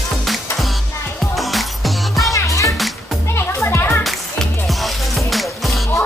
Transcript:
ไปไหนอะไปไหนกันหมดแล้วอะ